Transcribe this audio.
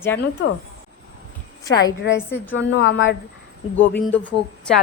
জানো তো। ফ্রাইড রাইসের জন্য আমার গোবিন্দভোগ চাল।